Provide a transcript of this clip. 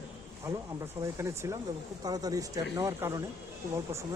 ভালো, আমরা সবাই এখানে ছিলাম এবং খুব তাড়াতাড়ি স্টেপ নেওয়ার কারণে খুব অল্প সময়।